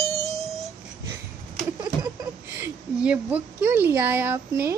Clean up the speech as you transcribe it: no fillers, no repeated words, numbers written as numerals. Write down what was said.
ये बुक क्यों लिया है आपने?